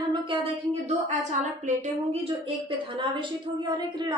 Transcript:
हम लोग क्या देखेंगे, दो अचालक प्लेटें होंगी जो एक पे धनावेशित होगी और एक ऋण।